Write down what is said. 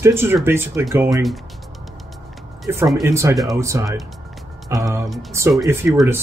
Stitches are basically going from inside to outside. So if you were to